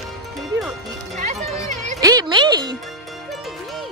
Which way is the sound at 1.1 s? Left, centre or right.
Centre.